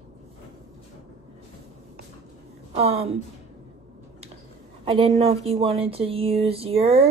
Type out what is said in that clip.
I didn't know if you wanted to use your